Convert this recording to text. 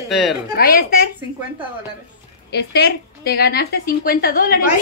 Esther. Vaya, Esther. $50. Esther, te ganaste $50.